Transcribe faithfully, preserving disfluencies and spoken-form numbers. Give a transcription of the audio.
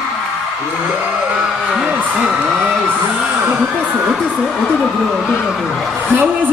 Yes. 나 못 봤어. 어땠어? 어떤 거 물어? 어떤 거 같아요? How was